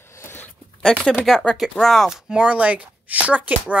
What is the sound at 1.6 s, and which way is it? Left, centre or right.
Speech, centre.